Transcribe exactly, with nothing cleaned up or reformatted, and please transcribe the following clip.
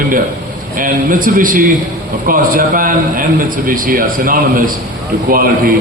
India. And Mitsubishi, of course, Japan and Mitsubishi are synonymous to quality.